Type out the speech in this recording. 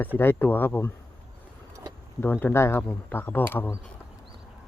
สิได้ตัวครับผม โดนจนได้ครับผมปลากระบอกครับผม